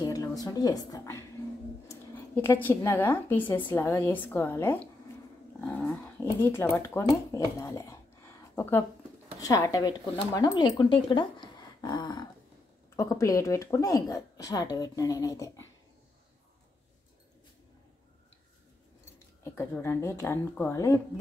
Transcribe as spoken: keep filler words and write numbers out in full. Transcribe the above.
చైర్లో కూర్చుంటే చేస్తా. ఇట్లా చిన్నగా పీసెస్ లాగా చేసుకోవాలి. ఇది ఇట్లా పట్టుకొని వెళ్ళాలి. ఒక షాట పెట్టుకున్నాం మనం, లేకుంటే ఇక్కడ ఒక ప్లేట్ పెట్టుకున్నా ఏం కాదు. షాట పెట్టిన నేనైతే. ఇక్కడ చూడండి ఇట్లా అనుకోవాలి.